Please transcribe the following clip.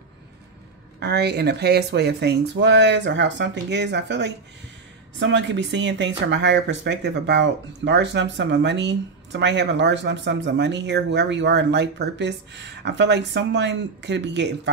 All right, in the past way of things was or how something is. I feel like someone could be seeing things from a higher perspective about large lump sum of money. Somebody having large lump sums of money here, whoever you are in life purpose. I feel like someone could be getting